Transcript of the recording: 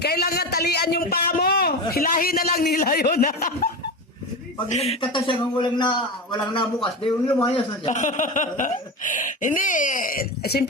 Kailangan talian yung paa mo. Hilahin na lang nila yun. Pag nagkata siya ng walang nabukas, di lumayas na siya. Hindi, siyempre.